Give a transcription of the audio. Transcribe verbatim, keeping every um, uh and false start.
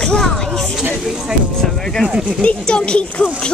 Clive. Big donkey called.